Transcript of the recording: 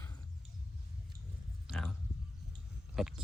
เอา